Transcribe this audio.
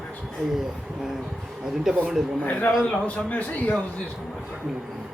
అయ్యో, అది ఉంటే బాగుండేది బ్రహ్మాండం. హైదరాబాద్లో హౌస్ అమ్మేసి ఈ హౌస్ తీసుకున్నాం.